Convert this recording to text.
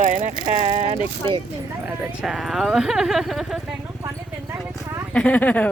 วยนะคะ เด็กๆ มาแต่เช้า แบ่งน้องขวัญนิดนึงได้ไหมคะ?